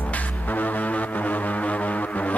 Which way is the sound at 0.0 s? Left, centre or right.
Left.